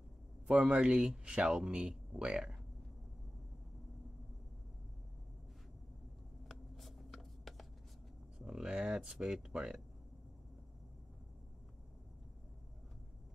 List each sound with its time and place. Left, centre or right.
0.7 s speech: centre
6.5 s writing: centre
8.4 s a sound: centre
8.6 s speech: centre